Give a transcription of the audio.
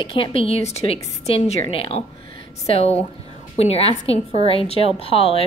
It can't be used to extend your nail. So when you're asking for a gel polish,